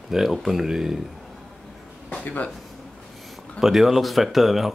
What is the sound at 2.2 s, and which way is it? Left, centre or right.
Speech, left.